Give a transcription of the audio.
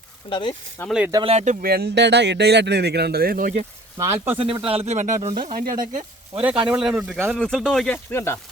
കണ്ടത് നമ്മൾ ഇടവിളയായിട്ട് വെണ്ടയുടെ ഇടയിലായിട്ടാണ് നിൽക്കുന്നുണ്ട്. നോക്കിയേ, 40 സെന്റിമീറ്റർ അകലത്തിൽ വെണ്ട നട്ടിട്ടുണ്ട്. അതിന്റെ ഇടയ്ക്ക് ഒരേ കണിവെള്ള ഇട്ടിരിക്കുക. അതിന്റെ റിസൾട്ട് നോക്കിയേ, ഇത് കണ്ടാ.